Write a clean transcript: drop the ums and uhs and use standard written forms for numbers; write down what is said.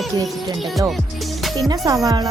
വെച്ചിട്ടുണ്ടല്ലോ. പിന്നെ സവാള.